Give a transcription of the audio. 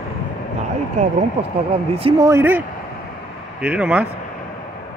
Ay, cabrón, pues está grandísimo, mire. Mire nomás.